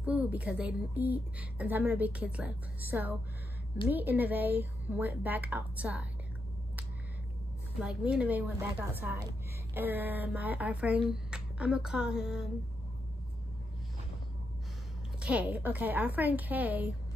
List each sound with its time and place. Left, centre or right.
0.0 s a woman's voice: centre
7.8 s a woman's voice: centre
15.1 s a woman's voice: centre